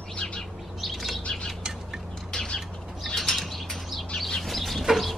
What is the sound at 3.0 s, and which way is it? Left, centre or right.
Bird flight, centre.